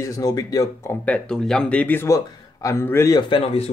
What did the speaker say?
This is no big deal compared to Liam Davies' work. I'm really a fan of his